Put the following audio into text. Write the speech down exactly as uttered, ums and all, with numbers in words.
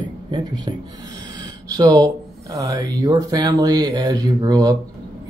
Interesting. So, uh, your family, as you grew up,